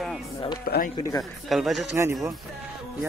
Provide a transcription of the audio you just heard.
Ai, ikode galbaja chinga nibo. Ia.